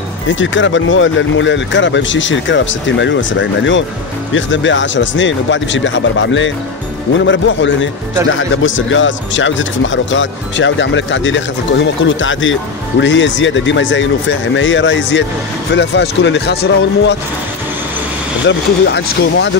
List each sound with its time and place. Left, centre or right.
0.3 s a man's voice: left
18.5 s speech: left